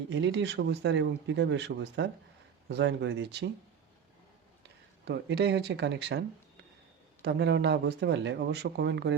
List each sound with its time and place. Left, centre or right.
0.1 s speech: right
5.0 s speech: right